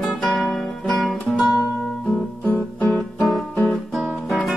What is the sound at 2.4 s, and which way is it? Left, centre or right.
Guitar, left.